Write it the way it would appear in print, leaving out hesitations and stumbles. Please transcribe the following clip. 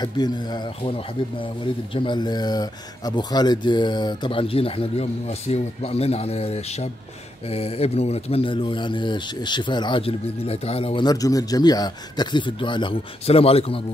محبين أخونا وحبيبنا وليد الجمل أبو خالد. طبعا جينا إحنا اليوم نواسيه واطمئننا على الشاب ابنه، ونتمنى له يعني الشفاء العاجل بإذن الله تعالى، ونرجو من الجميع تكثيف الدعاء له. السلام عليكم أبو.